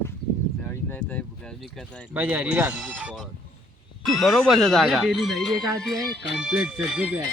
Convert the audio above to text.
જડી નહીં તો ગરમી કરતા. બસ યાર, રાખ. બરોબર છે કાકા. પેલું નહીં દેખાતું હોય, કમ્પ્લીટ છે જો.